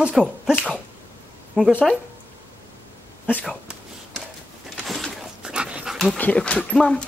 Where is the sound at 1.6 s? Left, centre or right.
Centre.